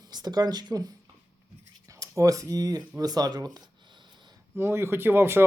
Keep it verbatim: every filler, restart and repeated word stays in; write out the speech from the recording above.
стаканчиків. Ось і висаджувати. Ну і хотів вам ще.